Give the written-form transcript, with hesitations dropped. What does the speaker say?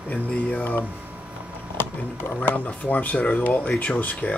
Around the Farmstead are all HO scale.